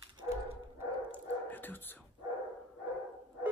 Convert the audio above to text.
Meu Deus do céu.